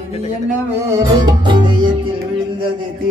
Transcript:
என்ன வேலை இதயத்தில் விழுந்தது.